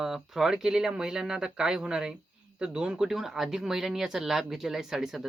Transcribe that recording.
Fraud केलेल्या महिलांना आता काय होणार आहे? तर 2 कोटीहून अधिक महिलांनी याचा लाभ घेतलेला आहे. 7,500.